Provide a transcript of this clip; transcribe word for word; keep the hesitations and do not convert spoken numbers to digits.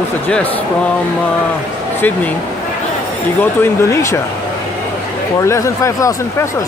Suggest from uh, Sydney, you go to Indonesia for less than five thousand pesos.